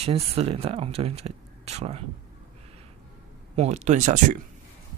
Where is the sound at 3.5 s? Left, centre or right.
Right.